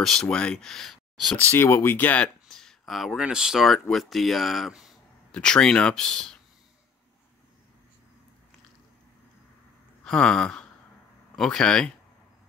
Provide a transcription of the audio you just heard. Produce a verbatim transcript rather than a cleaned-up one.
Way. So let's see what we get. Uh, we're gonna start with the, uh, the train ups. Huh. Okay.